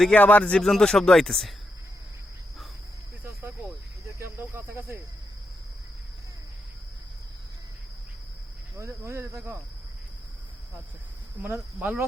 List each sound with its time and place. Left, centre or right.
0.1 s speech: centre
0.6 s speech: centre
4.2 s speech: right
8.7 s speech: right
11.5 s speech: centre